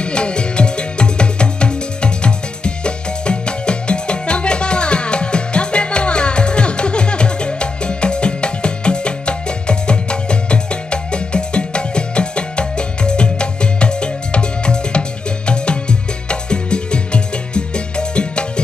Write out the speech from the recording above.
Sampai bawah, sampai bawah. Terus.